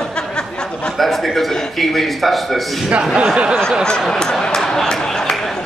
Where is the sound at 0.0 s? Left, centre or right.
Left.